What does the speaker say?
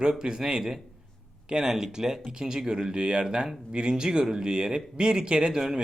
Röpriz neydi? Genellikle ikinci görüldüğü yerden birinci görüldüğü yere bir kere dönmesi.